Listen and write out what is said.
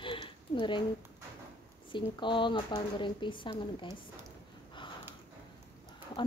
Goreng singkong apa goreng pisang ngono, guys.